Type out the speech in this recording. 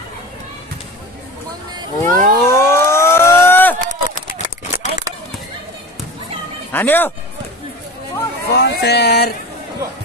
ओ हान्यो।